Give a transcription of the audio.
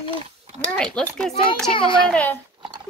All right, let's go save Chickaletta.